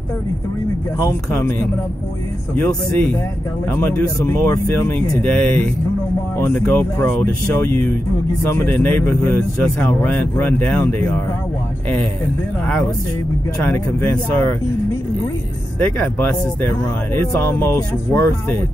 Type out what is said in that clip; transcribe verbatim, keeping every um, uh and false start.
Homecoming. You'll see. I'm gonna do some more filming today on the GoPro to show you some of the neighborhoods, just how run, run down they are. And I was trying to convince her they got buses that run. It's almost worth it.